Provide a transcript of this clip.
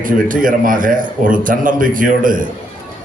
வெற்றிகரமாக ஒரு தன்னம்பிக்கையோடு.